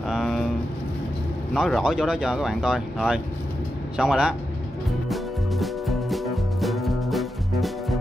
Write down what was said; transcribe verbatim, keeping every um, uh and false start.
uh, nói rõ chỗ đó cho các bạn coi. Rồi xong rồi đó.